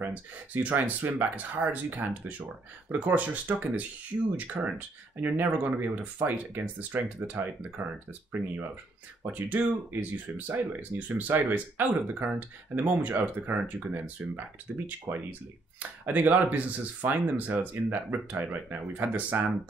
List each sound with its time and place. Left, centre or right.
0.0 s speech: right
16.1 s speech: right